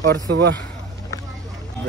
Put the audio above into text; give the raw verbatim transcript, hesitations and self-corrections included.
और सुबह।